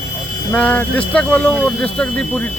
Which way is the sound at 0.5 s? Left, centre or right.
Centre.